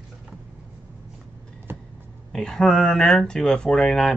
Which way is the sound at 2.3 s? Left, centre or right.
Centre.